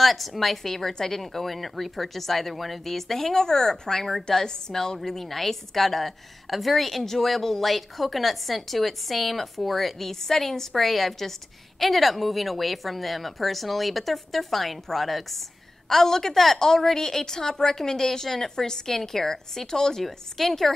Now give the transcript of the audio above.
Not my favorites. I didn't go and repurchase either one of these. The Hangover Primer does smell really nice. It's got a very enjoyable light coconut scent to it. Same for the setting spray. I've just ended up moving away from them personally, but they're fine products. Look at that, already a top recommendation for skincare. See, told you, skincare.